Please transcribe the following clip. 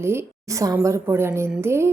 సాంబార్ పొడి అనేది.